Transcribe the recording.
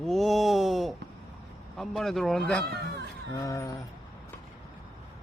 오, 한 번에 들어오는데? 아.